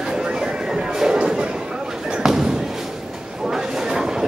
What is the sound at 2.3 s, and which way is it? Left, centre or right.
Thump, centre.